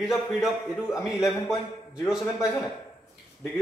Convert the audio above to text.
Of freedom এইটো আমি 11.07 পাইছোঁ নাই?